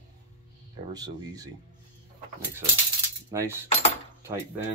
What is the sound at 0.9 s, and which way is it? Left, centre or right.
Speech, centre.